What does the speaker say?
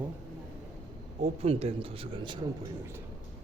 오픈된 도서관처럼 보입니다.